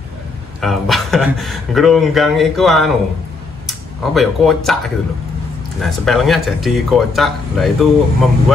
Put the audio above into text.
Gronggang itu anu apa ya, kocak gitu loh. Nah, spellingnya jadi kocak. Nah, itu membuat